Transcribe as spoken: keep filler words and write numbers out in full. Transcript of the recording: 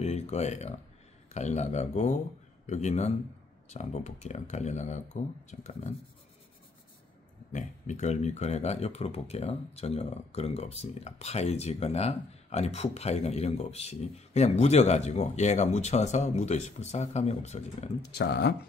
거예요. 갈려나가고 여기는 자, 한번 볼게요. 갈려나가고 잠깐만. 네, 미끌미끌해가 옆으로 볼게요. 전혀 그런 거 없습니다. 파이지거나 아니 푹 파이거나 이런 거 없이 그냥 묻어가지고 얘가 묻혀서 묻어 있으면 싹 하면 없어지는. 자.